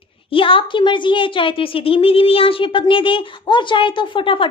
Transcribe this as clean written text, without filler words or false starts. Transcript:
ये आपकी मर्जी है, चाहे तो इसे धीमी धीमी आंच में पकने दें और चाहे तो फटाफट।